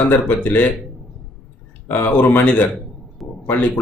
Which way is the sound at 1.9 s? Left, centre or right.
Left.